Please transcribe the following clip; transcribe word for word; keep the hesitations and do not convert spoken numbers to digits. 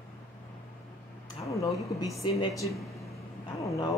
I don't know, you could be sitting at your, I don't know.